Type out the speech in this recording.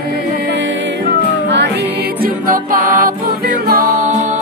Ai tiu no pa puvilo.